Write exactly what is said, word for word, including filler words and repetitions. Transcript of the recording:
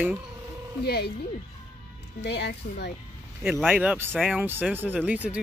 Yeah, you do. They actually like. It light up, sound, sensors. At least it do.